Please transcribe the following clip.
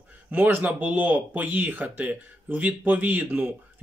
Можна було поїхати у відповідну.